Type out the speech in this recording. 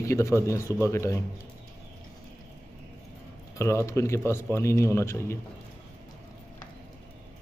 एक ही दफ़ा दें सुबह के टाइम, रात को इनके पास पानी नहीं होना चाहिए।